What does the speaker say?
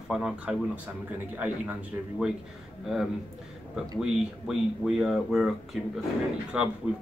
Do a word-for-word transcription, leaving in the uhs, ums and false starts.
Fun, okay, we're not saying we're going to get eighteen hundred every week, um, but we we we uh, we're a, com- a community club. We've